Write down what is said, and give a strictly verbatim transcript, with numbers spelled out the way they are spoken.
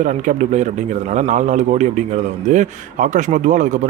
Uncapped player அப்படிங்கிறதுனால நாலு நாலு கோடி அப்படிங்கிறத வந்து ஆகாஷ் மத்வால் அதுக்கப்புறம்.